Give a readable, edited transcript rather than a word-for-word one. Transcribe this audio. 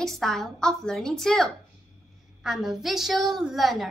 Style of learning too. I'm a visual learner.